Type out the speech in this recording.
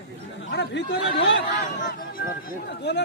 আরে ভিতরে ঢোক। গোলের।